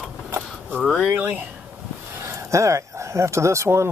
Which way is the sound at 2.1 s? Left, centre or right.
Right.